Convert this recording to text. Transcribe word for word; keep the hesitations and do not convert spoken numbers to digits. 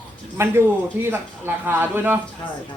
มันอยู่ที่ราคาด้วยเนาะ ใช่ใช่